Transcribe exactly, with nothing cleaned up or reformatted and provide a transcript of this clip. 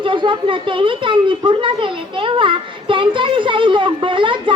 स्वप्न तेही त्यांनी पूर्ण केले. तेव्हा त्यांच्याविषयी लोक बोलत.